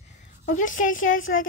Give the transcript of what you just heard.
I'll just say so I